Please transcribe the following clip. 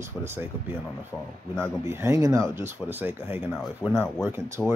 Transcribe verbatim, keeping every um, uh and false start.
For the sake of being on the phone. We're not gonna be hanging out just for the sake of hanging out. If we're not working towards